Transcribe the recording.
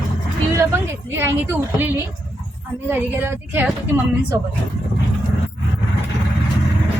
पियूला पण घेतली कारण की ती उठलेली. आम्ही घरी गेल्यावरती खेळत होती मम्मींसोबत.